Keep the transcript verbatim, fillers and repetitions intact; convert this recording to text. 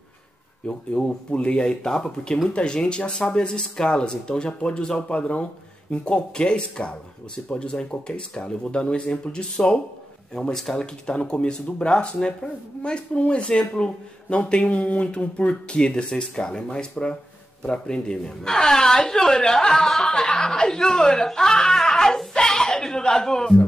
Eu, eu pulei a etapa porque muita gente já sabe as escalas, então já pode usar o padrão em qualquer escala. Você pode usar em qualquer escala. Eu vou dar no exemplo de sol, é uma escala aqui que está no começo do braço, né? Pra, mas por um exemplo, não tem um, muito um porquê dessa escala, é mais para para aprender mesmo. Ah, jura? Ah, jura? Ah, sério, jogador?